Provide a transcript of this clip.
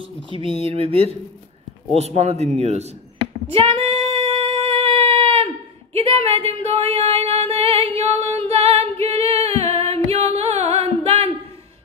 2021 Osman'ı dinliyoruz. Canım gidemedim Don yaylanın yolundan gülüm yolundan.